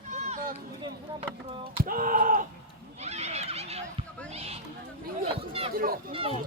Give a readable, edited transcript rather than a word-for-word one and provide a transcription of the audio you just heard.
민규야, 찔러.